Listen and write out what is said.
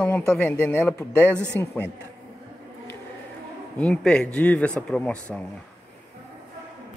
Vamos estar vendendo ela por R$ 10,50. Imperdível essa promoção.